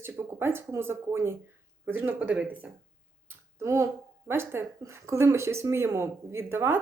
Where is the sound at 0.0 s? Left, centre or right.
Right.